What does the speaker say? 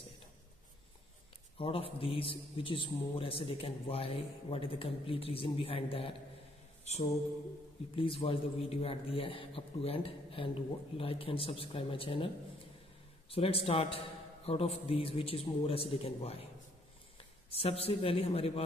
Out of these, which is more acidic and why? What is the complete reason behind that? So please watch the video at the up to end and like and subscribe my channel. So let's start. Out of these, which is more acidic and why? सबसे पहले हमारे पास